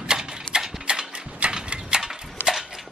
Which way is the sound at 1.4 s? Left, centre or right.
Right.